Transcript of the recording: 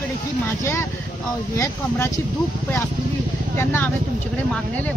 कडेन की म्हाजे हे कमराची दूख पळय आसलेली तेन्ना हांवें तुमचे कडेन मागलेलें.